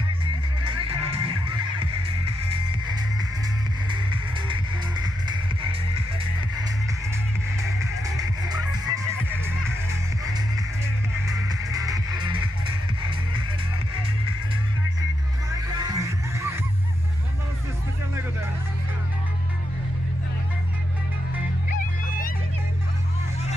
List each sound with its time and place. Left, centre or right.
0.7 s music: centre
3.9 s music: centre
8.2 s music: centre
11.2 s music: centre
15.8 s music: centre